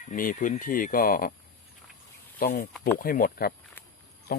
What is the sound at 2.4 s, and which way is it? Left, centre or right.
Speech, left.